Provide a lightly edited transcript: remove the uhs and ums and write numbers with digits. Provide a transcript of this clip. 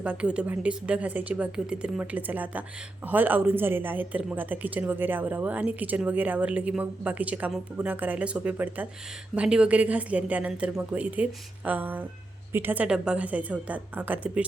बाकी होतं, भांडीसुद्धा घासायची बाकी होती. तर म्हटलं चला आता हॉल आवरून झालेला आहे, तर मग आता किचन वगैरे आवरावं आणि किचन वगैरे आवरलं की मग बाकीचे कामं पुन्हा करायला सोपे पडतात. भांडी वगैरे घासली आणि त्यानंतर मग इथे पिठाचा डब्बा घासायचा होता, कारण पीठ.